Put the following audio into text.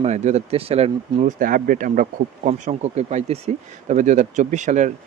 মানে 2023 সালের নুরুস্তা আপডেট আমরা খুব কম সংখ্যকে পাইতেছি। তবে 2024 সালের।